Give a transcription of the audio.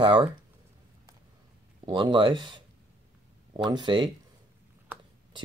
Power, 1 life, 1 fate, 2.